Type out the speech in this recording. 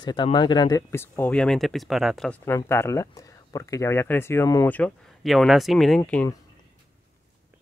Más grande, pues obviamente pues para trasplantarla, porque ya había crecido mucho. Y aún así miren que